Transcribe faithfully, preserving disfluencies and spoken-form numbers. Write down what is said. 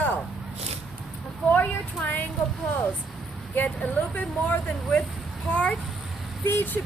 For your triangle pose, get a little bit more than width part. Feet should